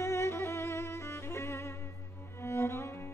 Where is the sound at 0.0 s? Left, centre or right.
Left.